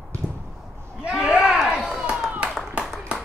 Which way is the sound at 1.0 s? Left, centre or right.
Centre.